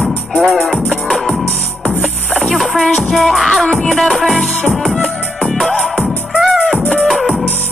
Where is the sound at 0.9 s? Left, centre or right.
Centre.